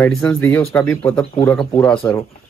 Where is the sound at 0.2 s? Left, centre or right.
Centre.